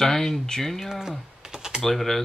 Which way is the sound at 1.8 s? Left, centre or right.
Centre.